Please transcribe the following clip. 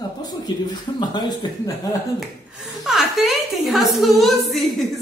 Ah, posso aqui ver mais, tem nada. Ah, tem as luzes.